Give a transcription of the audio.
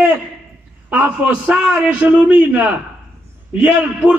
A fost sare și lumină. El pur.